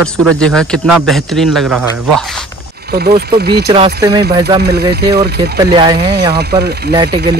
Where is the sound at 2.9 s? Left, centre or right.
Right.